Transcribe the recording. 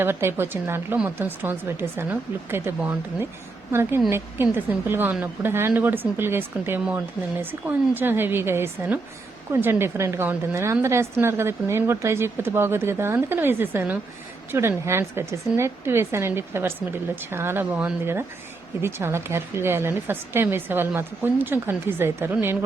Flower type వచ్చిన దాంట్లో మొత్తం స్టోన్స్ పెట్టేశాను. లుక్ అయితే బాగుంటుంది. మనకి నెక్ ఇంత సింపుల్గా ఉన్నప్పుడు హ్యాండ్ కూడా సింపుల్గా వేసుకుంటే ఏం బాగుంటుంది అనేసి కొంచెం హెవీగా వేసాను. కొంచెం డిఫరెంట్గా ఉంటుందని అందరు వేస్తున్నారు కదా, ఇప్పుడు నేను కూడా ట్రై చేయకపోతే బాగోదు కదా, అందుకని వేసేసాను. చూడండి, హ్యాండ్స్కి వచ్చేసి నెట్ వేసానండి ఫ్లవర్స్ మిడిల్లో. చాలా బాగుంది కదా. ఇది చాలా కేర్ఫుల్గా వేయాలండి. ఫస్ట్ టైం వేసే వాళ్ళు మాత్రం కొంచెం కన్ఫ్యూజ్ అవుతారు. నేను.